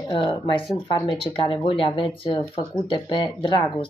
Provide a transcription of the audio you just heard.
Mai sunt farmece care voi le aveți făcute pe dragoste.